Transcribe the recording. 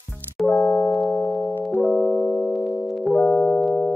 (no speech)